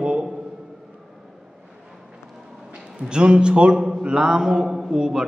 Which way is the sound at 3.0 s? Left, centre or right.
Centre.